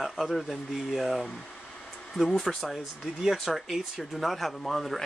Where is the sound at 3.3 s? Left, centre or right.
Centre.